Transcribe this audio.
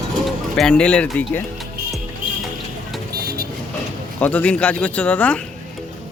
প্যান্ডেলের দিকে। কতদিন কাজ করছো দাদা?